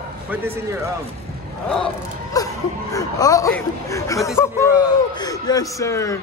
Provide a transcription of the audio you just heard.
Put this in your Oh. Oh. Hey, put this in your Yes, sir.